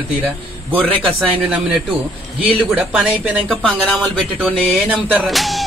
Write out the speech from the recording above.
తీరా గొర్రె కషాయాన్ని నమ్మినట్టు వీళ్ళు కూడా పని అయిపోయినాక పంగనామాలు పెట్టేటోనే నమ్ముతారా.